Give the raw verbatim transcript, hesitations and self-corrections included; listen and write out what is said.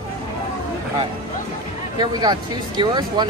Alright. Here we got two skewers. One